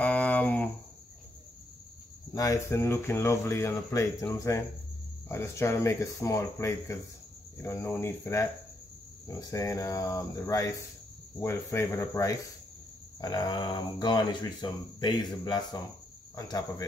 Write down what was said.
Nice and looking lovely on the plate, you know what I'm saying? I just try to make a small plate because you don't no need for that. You know what I'm saying? The rice, well flavored up rice, and garnish with some basil blossom on top of it.